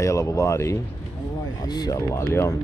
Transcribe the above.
يلا أبو ضاري. الله يحييك. ما شاء الله اليوم.